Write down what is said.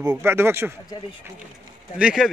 بعد هاك شوف ليك هذه.